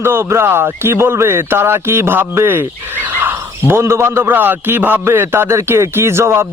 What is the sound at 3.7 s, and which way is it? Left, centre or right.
A man's voice, right.